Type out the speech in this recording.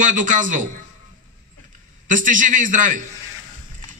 Е доказвал. Да сте живи и здрави!